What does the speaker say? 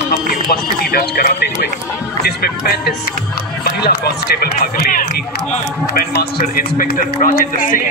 अपनी उपस्थिति दर्ज कराते हुए, जिसमें 35 महिला कांस्टेबल भाग ले रही हैं। Band master inspector Rajendra Singh.